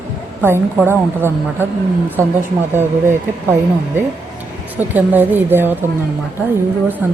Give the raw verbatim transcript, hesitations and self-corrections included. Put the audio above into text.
పైన కూడా ఉంటుంది అనమాట. సంతోషి మాత గుడి అయితే పైన ఉంది. సో కింద అయితే ఈ దేవత ఉందన్నమాట. ఇది కూడా.